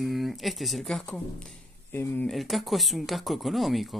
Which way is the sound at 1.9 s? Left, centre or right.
Left.